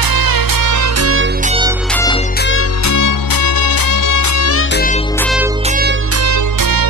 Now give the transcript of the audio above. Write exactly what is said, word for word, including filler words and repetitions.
(no speech)